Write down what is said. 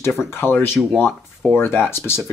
Different colors you want for that specific.